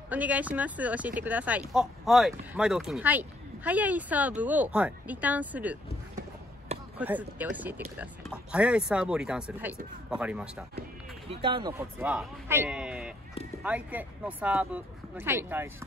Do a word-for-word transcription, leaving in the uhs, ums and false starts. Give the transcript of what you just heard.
お願いします。教えてください。あ、はい。毎度お気に。はい。速いサーブをリターンするコツって教えてください。あ、速いサーブをリターンするコツ。わかりました。リターンのコツは、はい、えー、相手のサーブの人に対し